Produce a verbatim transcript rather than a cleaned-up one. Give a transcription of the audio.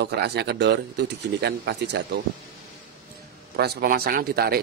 Kerasnya kendor itu diginikan pasti jatuh. Proses pemasangan ditarik.